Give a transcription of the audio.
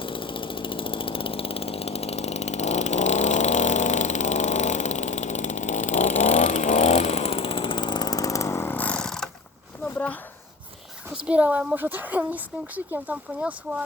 Dobra, pozbierałem, może trochę mnie z tym krzykiem tam poniosło.